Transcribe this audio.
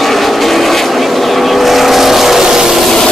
(no speech)